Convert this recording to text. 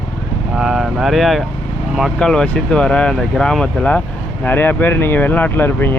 நிறையா மக்கள் வசித்து வர அந்த கிராமத்தில் நிறையா பேர் நீங்கள் வெளிநாட்டில் இருப்பீங்க.